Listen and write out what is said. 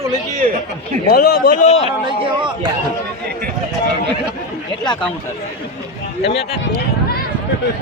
બોલો બોલો. કેટલા કાઉન્ટર? તમે કાંઈક બોલો.